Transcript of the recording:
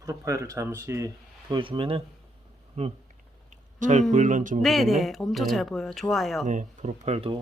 프로파일을 잠시 보여주면은 잘 보일런지 모르겠네. 네네, 엄청 잘 보여요. 좋아요. 네, 프로파일도.